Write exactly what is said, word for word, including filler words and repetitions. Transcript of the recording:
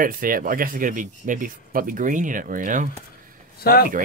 Don't see it, but I guess it's gonna be maybe might be green. You don't really know. So might be green.